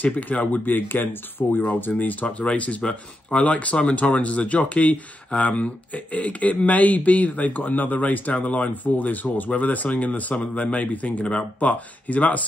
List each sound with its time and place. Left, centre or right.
0.0 s speech: left